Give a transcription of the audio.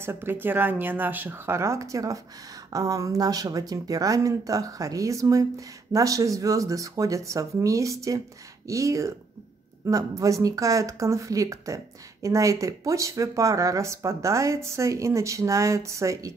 Притирание наших характеров, нашего темперамента, харизмы. Наши звезды сходятся вместе и возникают конфликты. И на этой почве пара распадается и начинаются.